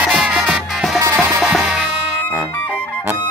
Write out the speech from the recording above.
(no speech)